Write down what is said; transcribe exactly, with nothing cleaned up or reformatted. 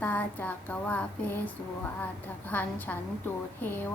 ตาจักกวาเปสุอัตคันฉันตุเทว